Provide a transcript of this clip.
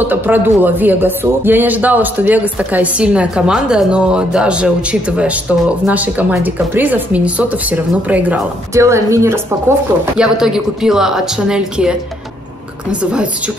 Продула Вегасу. Я не ожидала, что Вегас такая сильная команда, но даже учитывая, что в нашей команде капризов, Миннесота все равно проиграла. Делаем мини-распаковку. Я в итоге купила от Шанельки, как называется, что